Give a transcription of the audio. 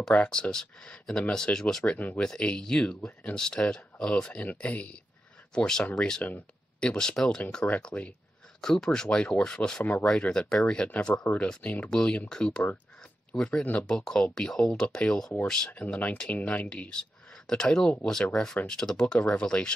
Abraxas in the message was written with a U instead of an A. For some reason, it was spelled incorrectly. Cooper's White Horse was from a writer that Barry had never heard of named William Cowper, who had written a book called Behold a Pale Horse in the 1990s. The title was a reference to the Book of Revelation.